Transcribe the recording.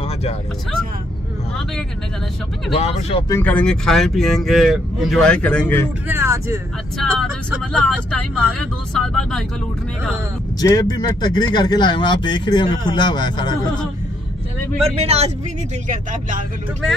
वहाँ जा रहे हैं। अच्छा, वहाँ पे क्या करने जाना है? शॉपिंग करने? वहाँ पर शॉपिंग करेंगे, खाएं पिएंगे, एंजॉय करेंगे। लूट रहे हैं आज। अच्छा, तो इसका मतलब आज टाइम आ गया 2 साल बाद भाई को लूटने का। जेब भी मैं टगरी करके लाया हूँ, आप देख रहे होंगे खुला हुआ है सारा कुछ। चले। पर मेरा आज भी नहीं दिल करता बिलाल को तो मैं।